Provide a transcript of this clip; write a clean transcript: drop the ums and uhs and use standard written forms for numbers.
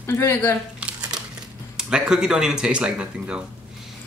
It's really good. That cookie don't even taste like nothing though.